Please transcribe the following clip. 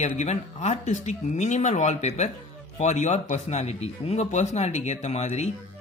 Have given artistic minimal wallpaper for your personality. உங்கள் பர்சனாலிட்டிக்கு ஏற்ற மாதிரி.